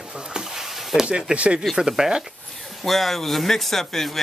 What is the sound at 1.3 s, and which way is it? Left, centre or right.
Speech, right.